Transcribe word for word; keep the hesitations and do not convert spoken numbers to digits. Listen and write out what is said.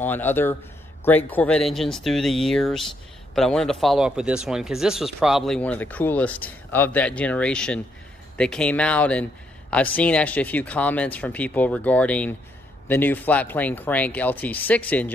On other great Corvette engines through the years, but I wanted to follow up with this one because this was probably one of the coolest of that generation that came out. And I've seen actually a few comments from people regarding the new flat plane crank L T six engine.